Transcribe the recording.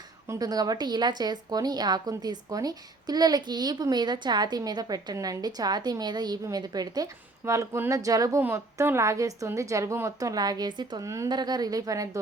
ఉంటుంది. కాబట్టి ఇలా చేసుకొని ఈ ఆకును తీసుకొని పిల్లలకి ఈపు మీద, ఛాతీ మీద పెట్టండి. ఛాతీ మీద, ఈపు మీద పెడితే వాళ్ళకున్న జలుబు మొత్తం లాగేస్తుంది. జలుబు మొత్తం లాగేసి తొందరగా రిలీఫ్ అనేది.